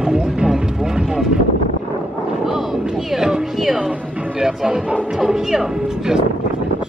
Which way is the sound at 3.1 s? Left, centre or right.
Centre.